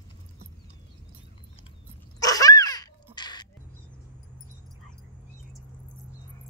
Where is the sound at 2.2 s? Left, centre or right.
Centre.